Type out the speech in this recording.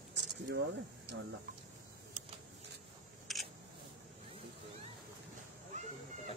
Sige ba? Wala.